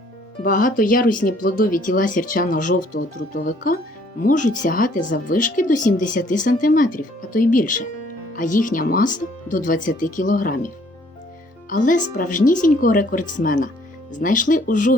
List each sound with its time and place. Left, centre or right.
0.4 s speech: left
11.7 s speech: left